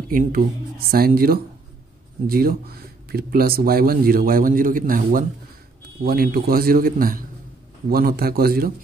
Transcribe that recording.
Into sine 0 0, फिर plus y1 0, y1 0 कितना है 1, 1 into cos 0 कितना है 1 होता है कॉस 0।